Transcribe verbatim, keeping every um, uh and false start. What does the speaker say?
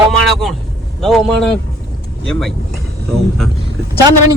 માણા કોણ? નવો માણસ. એમાંય. ચાંદ્રાની.